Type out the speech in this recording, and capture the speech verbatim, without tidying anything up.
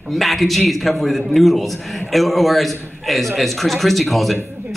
Mac and cheese covered with noodles, or, or as, as, as Chris Christie calls it,